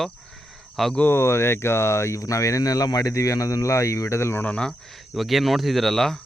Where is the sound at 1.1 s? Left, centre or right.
Left.